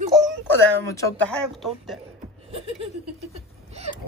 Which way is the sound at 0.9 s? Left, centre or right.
Centre.